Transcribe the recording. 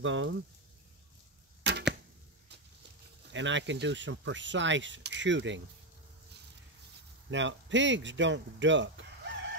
Bone, and I can do some precise shooting. Now, pigs don't duck.